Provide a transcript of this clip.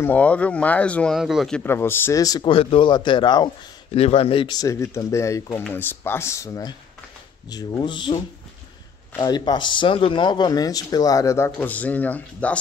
Imóvel, mais um ângulo aqui para você. Esse corredor lateral, ele vai meio que servir também aí como um espaço, né, de uso. Aí passando novamente pela área da cozinha, da